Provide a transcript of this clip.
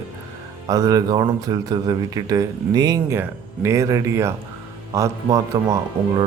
அதில் கவனம் செலுத்துறதை விட்டுட்டு நீங்கள் நேரடியாக ஆத்மார்த்தமாக உங்களோட.